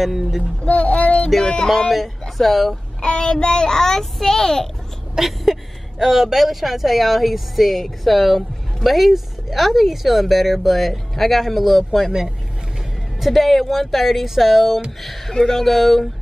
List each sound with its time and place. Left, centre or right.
0.0 s speech: centre
0.7 s speech: left
1.4 s music: centre
1.9 s speech: centre
3.0 s a child's voice: left
5.1 s speech: centre
13.2 s speech: centre